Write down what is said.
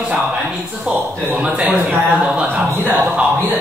享完毕之后，我们再去互动问答，统一的，好不好？统一的。